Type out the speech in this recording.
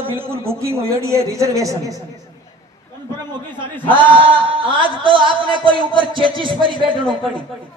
बिल्कुल बुकिंग हुई है, रिजर्वेशन। कंफर्म होगी सारी। हाँ, आज तो आपने कोई ऊपर चेचिस पर ही बैठनो पड़ी।